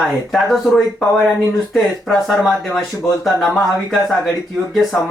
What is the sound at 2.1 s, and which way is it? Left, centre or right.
Speech, centre.